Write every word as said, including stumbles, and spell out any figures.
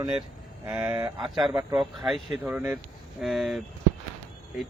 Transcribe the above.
ধরনের আহ, আচার বা টক খাই সে ধরনের আহ, এই।